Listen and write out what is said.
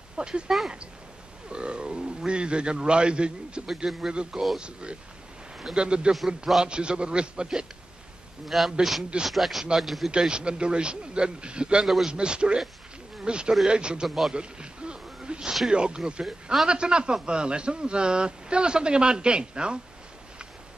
What was that? Wreathing and writhing to begin with, of course. And then the different branches of arithmetic. Ambition, distraction, uglification, and derision. And then there was mystery. Mystery ancient and modern. Seaography. That's enough of lessons. Tell us something about games now.